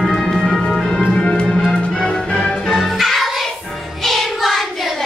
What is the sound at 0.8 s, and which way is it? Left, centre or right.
Music, centre.